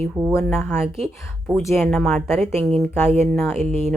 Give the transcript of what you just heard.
ಹೂವನ್ನು ಹಾಕಿ ಪೂಜೆಯನ್ನು ಮಾಡ್ತಾರೆ. ತೆಂಗಿನಕಾಯಿಯನ್ನು ಇಲ್ಲಿ.